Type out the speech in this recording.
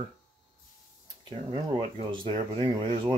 Can't remember what goes there, but anyway, there's one.